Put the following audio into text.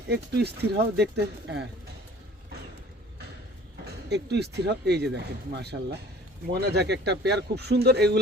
একটু স্থির হও দেখতে, হ্যাঁ একটু স্থির হও। এই যে দেখেন মাশাআল্লাহ, মনে যাক একটা পেয়ার খুব সুন্দর। এগুলো।